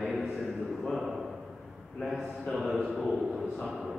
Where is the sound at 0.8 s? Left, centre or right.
Centre.